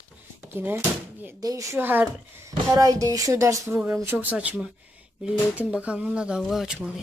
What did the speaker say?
Yine değişiyor, her ay değişiyor ders programı, çok saçma. Milli Eğitim Bakanlığı'na dava açmalıyım.